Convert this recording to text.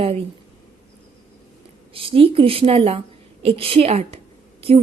श्रीकृष्णाला 108 किंवा.